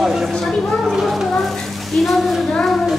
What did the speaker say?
Vamos, vamos lá e nós ajudamos.